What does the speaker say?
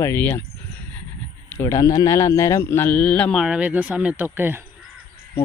വഴിയാണ്. ഇവിടെ എന്ന് പറഞ്ഞാൽ അന്നേരം നല്ല മഴ വരുന്ന സമയത്തൊക്കെ.